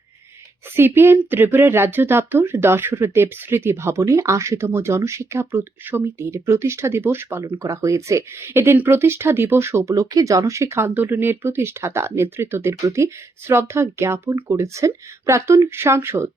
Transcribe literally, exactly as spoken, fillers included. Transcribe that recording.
CPM ত্রিপুরার রাজ্য দপ্তর দশরথ দেব স্মৃতি ভবনে আশিতম জনশিক্ষা সমিতির প্রতিষ্ঠা দিবস পালন করা হয়েছে। এদিন প্রতিষ্ঠা দিবস উপলক্ষে জনশিক্ষা আন্দোলনের প্রতিষ্ঠাতা নেতৃত্বদের প্রতি শ্রদ্ধা জ্ঞাপন করেছেন প্রাক্তন সাংসদ।